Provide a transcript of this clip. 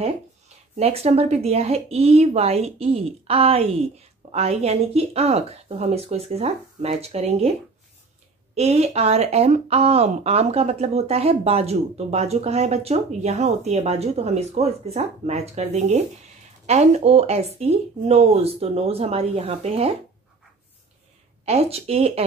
है। Next number पे दिया है EYE, आई, आई यानी कि आंख, तो हम इसको इसके साथ मैच करेंगे। ARM arm, arm का मतलब होता है बाजू, तो बाजू कहाँ है बच्चों? यहाँ होती है बाजू, तो हम इसको इसके साथ मैच कर देंगे। NOSE nose, तो नोज हमारी यहाँ पे है। HAND।